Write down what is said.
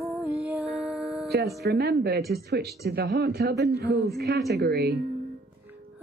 Just remember to switch to the hot tub and pools category.